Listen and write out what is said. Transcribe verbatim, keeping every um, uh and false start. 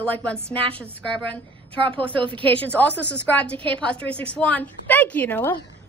Like button, smash the subscribe button, turn on post notifications. Also subscribe to K Pods three six one. Thank you, Noah.